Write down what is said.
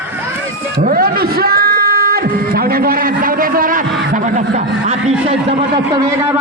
हो निशान, जाऊ दे जोरात, जाऊ दे जोरात. जबरदस्त, अतिशय जबरदस्त वेग आहे.